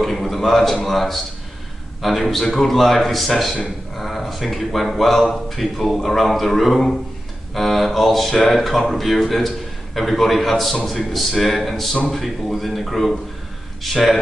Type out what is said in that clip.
Working with the marginalised. And it was a good lively session. I think it went well. People around the room all shared, contributed, everybody had something to say, and some people within the group shared.